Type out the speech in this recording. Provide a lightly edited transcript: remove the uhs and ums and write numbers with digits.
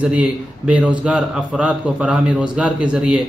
ज़रिए, बेरोज़गार अफराद को फराहमी रोज़गार के ज़रिए।